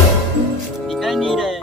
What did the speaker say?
दिखाई नहीं रहा है।